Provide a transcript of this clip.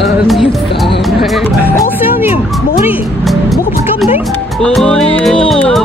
수연이 머리 뭐가 바뀌었는데? 오.